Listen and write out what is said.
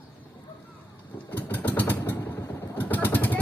(no speech)